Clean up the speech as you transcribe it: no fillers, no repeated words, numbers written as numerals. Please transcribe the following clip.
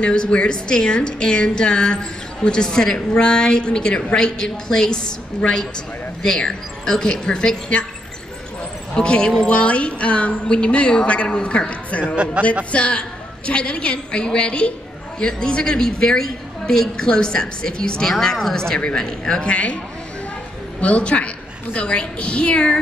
Knows where to stand, and we'll just set it right. Let me get it right in place right there. Okay, perfect. Now, okay, well, Wally, when you move, I gotta move the carpet. So let's try that again. Are you ready? These are gonna be very big close-ups if you stand that close to everybody, okay? We'll try it. We'll go right here.